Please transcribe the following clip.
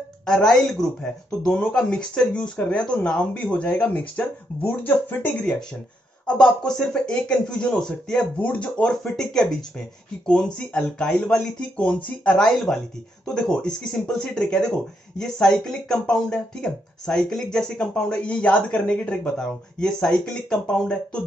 Aryl group है, तो दोनों का मिक्सचर यूज कर रहे हैं, तो नाम भी हो जाएगा mixture Wurtz Fittig reaction. अब आपको सिर्फ एक कंफ्यूजन हो सकती है वुर्ट्ज और फिटिग के बीच में कि कौन सी अल्काइल वाली थी, कौन सी अराइल वाली थी। तो देखो इसकी सिंपल सी ट्रिक है। देखो ये साइक्लिक कंपाउंड है, ठीक है, साइक्लिक जैसे कंपाउंड है, ये याद करने की ट्रिक बता रहा हूं। ये साइक्लिक कंपाउंड है तो